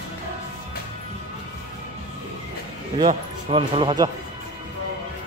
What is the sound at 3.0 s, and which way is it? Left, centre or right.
Speech, centre.